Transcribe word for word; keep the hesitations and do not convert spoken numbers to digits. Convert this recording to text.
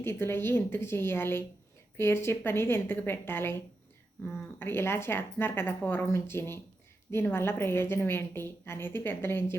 తిథులయ్యి ఎందుకు చేయాలి, పేరు చెప్పి అనేది ఎందుకు పెట్టాలి, మరి ఇలా చేస్తున్నారు కదా పూర్వం నుంచి, దీనివల్ల ప్రయోజనం ఏంటి అనేది పెద్దలు ఏం.